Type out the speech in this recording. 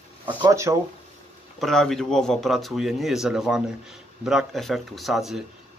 A kocioł prawidłowo pracuje, nie jest zalewany, brak efektu sadzy.